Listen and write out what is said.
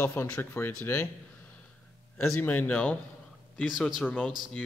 Cell phone trick for you today. As you may know, these sorts of remotes